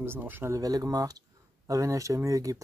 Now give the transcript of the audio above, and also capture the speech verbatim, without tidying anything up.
Ein bisschen auch schnelle Welle gemacht. Aber wenn ihr euch der Mühe gebt,